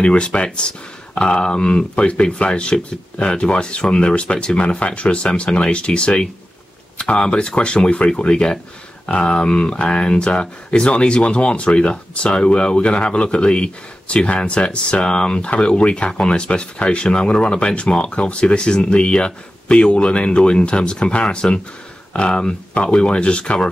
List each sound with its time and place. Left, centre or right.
0.0 s speech: centre